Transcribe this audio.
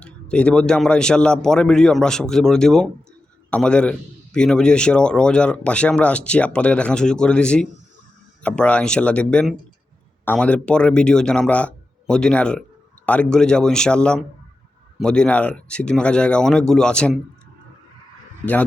তো ইতিমধ্যে আমরা ইনশাল্লাহ পরের ভিডিও আমরা সব কিছু বলে দিব। আমাদের প্রিয় নবীজির সে রোজার পাশে আমরা আসছি, আপনাদেরকে দেখানোর সুযোগ করে দিয়েছি, আপনারা ইনশাল্লাহ দেখবেন। আমাদের পরের ভিডিও যেন আমরা মদিনার আরেকগুলো যাবো ইনশাল্লাহ। মদিনার স্মৃতিমাখা জায়গা অনেকগুলো আছেন। যেন।